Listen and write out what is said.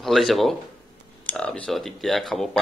ভাল লাগিছে বাৰু। তাৰপিছত এতিয়া খাব।